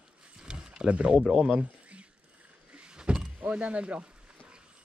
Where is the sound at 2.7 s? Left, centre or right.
Right.